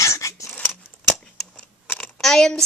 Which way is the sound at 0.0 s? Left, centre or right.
Left.